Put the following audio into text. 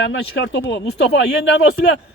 Ayağından çıkar topu. Mustafa yeniden Resul'e.